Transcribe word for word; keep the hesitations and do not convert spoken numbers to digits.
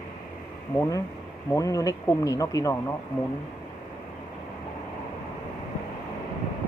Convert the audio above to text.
หมุนหมุนอยู่ในกลุ่มนี่เนาะพี่น้องเนาะหมุน